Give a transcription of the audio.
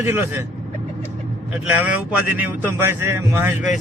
જિલ્લો છે. એટલે હવે ઉપાધિ નહીં. ઉત્તમભાઈ છે, મહેશભાઈ.